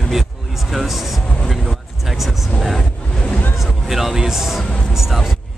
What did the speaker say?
Gonna be a full East Coast. We're gonna go out to Texas and back. So we'll hit all these stops.